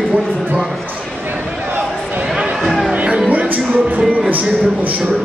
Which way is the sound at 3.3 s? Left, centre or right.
Right.